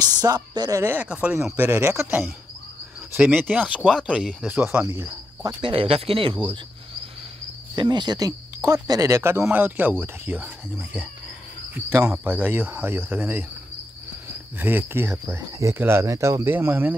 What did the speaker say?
Sapo perereca. Falei, não, perereca tem. Semente tem as quatro aí da sua família. Quatro pererecas, já fiquei nervoso. Semente tem quatro pererecas, cada uma maior do que a outra aqui, ó. Como é que é? Então, rapaz, aí, ó, tá vendo aí? Veio aqui, rapaz. E aquela aranha tava bem mais ou menos.